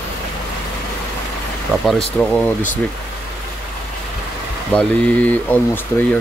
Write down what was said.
Paparehistro ko this week. Bali, almost 3 years.